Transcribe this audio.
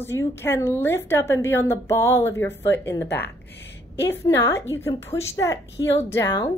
You can lift up and be on the ball of your foot in the back. If not, you can push that heel down.